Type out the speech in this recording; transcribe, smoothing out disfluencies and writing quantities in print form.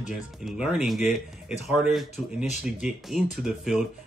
In learning it, it's harder to initially get into the field.